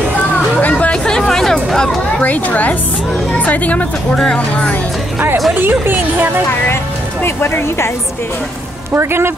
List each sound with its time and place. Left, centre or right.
0.6 s hubbub: left
0.9 s music: centre
2.2 s a woman's voice: left
4.1 s speech: centre
5.5 s speech: right
7.2 s speech: left
8.9 s speech: right